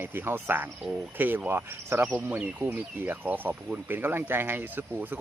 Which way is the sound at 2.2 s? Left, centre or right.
Centre.